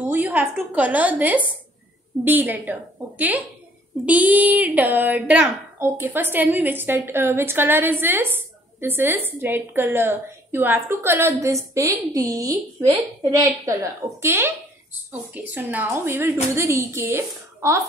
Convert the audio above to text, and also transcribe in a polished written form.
You have to color this D letter. Okay. D, D, drum. Okay, first tell me which color is this? This is red color. You have to color this big D with red color. Okay. Okay, so now we will do the recap of